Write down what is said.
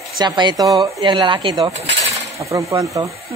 Siapa itu yang lalaki to? Ang perempuan to?